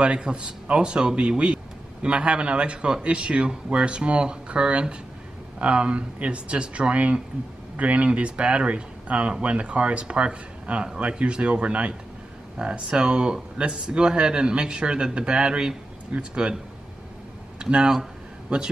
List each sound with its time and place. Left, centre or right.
0.0 s speech: centre
17.6 s speech: centre